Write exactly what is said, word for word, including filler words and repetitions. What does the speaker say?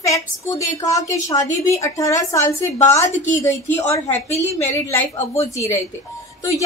Facts को देखा कि शादी भी अठारह साल से बाद की गई थी और happily married life अब वो जी रहे थे। तो।